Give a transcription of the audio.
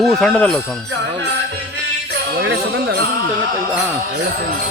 ಹೂವು ಸಣ್ಣದಲ್ಲ ಸ್ವಾಮಿ. ಒಳ್ಳೆ ಸುಗಂಧ ಅಲ್ಲ? ಹಾಂ. ಒಳ್ಳೆ ಸುಗಂಧ.